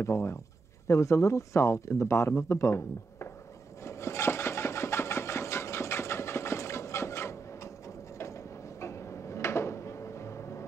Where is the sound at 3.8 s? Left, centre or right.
Left.